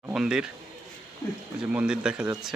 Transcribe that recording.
মন্দির, ওই যে মন্দির দেখা যাচ্ছে।